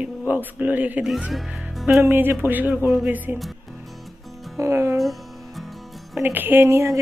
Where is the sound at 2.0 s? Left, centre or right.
Right.